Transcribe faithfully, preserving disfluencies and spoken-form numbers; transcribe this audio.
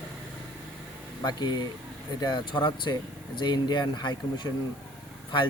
বাকি এটা ছড়াচ্ছে যে Indian high commission file.